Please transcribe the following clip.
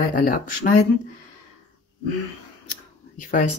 Alle abschneiden. Ich weiß.